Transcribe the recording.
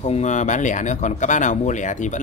Không bán lẻ nữa. Còn các bác nào mua lẻ thì vẫn.